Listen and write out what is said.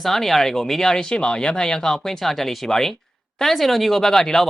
စားနေရတာတွေကိုမီဒီယာတွေရှေ့မှာရံဖန်ရံခါဖွင့်ချတတ်လေ့ရှိပါတယ်။တန်းစင်တို့ညီကိုဘက်ကဒီလောက်။